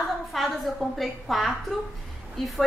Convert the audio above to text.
As almofadas eu comprei 4 e foi